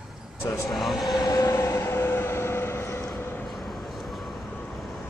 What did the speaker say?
Process down.